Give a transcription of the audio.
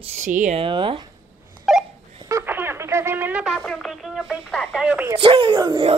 See ya. You can't because I'm in the bathroom taking a big fat diarrhea.